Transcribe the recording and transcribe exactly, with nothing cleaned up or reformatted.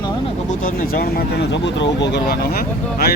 હે ને કબૂતરની ચણ માટેનો ચબૂતરો ઊભો કરવાનો હે. આ.